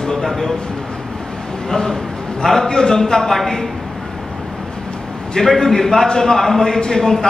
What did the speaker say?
ଭାରତୀୟ ଜନତା ପାର୍ଟି ଯେବେଠୁ ନିର୍ବାଚନ ଆରମ୍ଭ ହେଇଛି ଏବଂ।